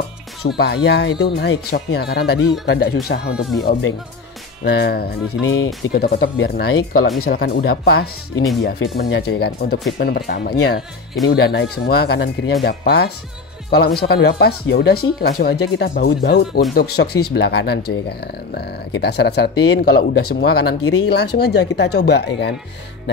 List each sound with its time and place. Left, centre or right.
0.5 s speech: left
4.6 s speech: left
5.3 s speech: left
5.9 s speech: left
20.8 s speech: left
21.4 s speech: left